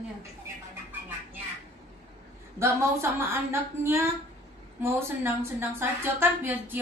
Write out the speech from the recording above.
Nggak mau sama anaknya, mau senang-senang saja kan biar dia.